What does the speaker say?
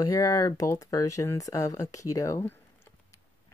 Here are both versions of Akedo.